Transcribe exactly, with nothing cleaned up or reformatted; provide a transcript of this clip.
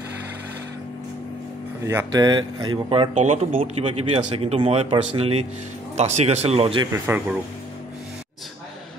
ইয়াতে আহিব পাৰে। তলতো বহুত কিবা কিবি আছে, কিন্তু মই পাৰ্চনেলি তাচি গাছেল লজে প্ৰিফাৰ কৰোঁ।